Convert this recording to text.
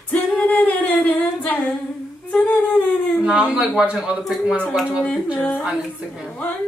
Now I'm like watching all the pictures. Want to watch all the pictures on Instagram.